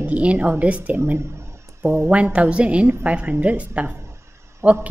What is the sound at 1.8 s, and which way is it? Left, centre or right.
Speech, right.